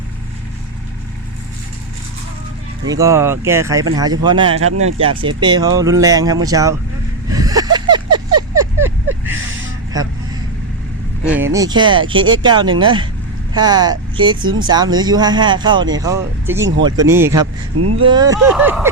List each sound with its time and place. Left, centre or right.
2.9 s speech: centre
4.6 s speech: right
4.9 s speech: centre
7.3 s vehicle: centre
10.0 s speech: centre
11.5 s speech: centre
17.7 s speech: right
18.0 s speech: centre